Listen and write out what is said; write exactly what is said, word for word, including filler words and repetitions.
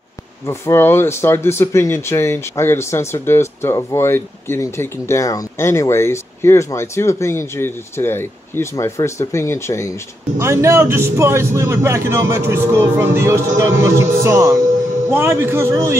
Before I start this opinion change, I gotta censor this to avoid getting taken down. Anyways, here's my two opinion changes today. Here's my first opinion changed. I now despise Leland back in elementary school from the Ocean Dog Mushroom song. Why? Because early